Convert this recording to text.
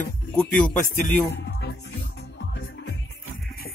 Купил, постелил.